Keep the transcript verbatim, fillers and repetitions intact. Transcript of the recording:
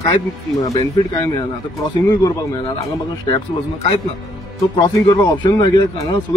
कांयच बेनिफीट कांय मेळना. आतां क्रॉसिंगूय करपाक मेळना. हांगा म्हाका स्टेप्स वचून कांयच ना. सो क्रॉसिंग करपाक ऑप्शन ना, कित्याक हांगा सगळी.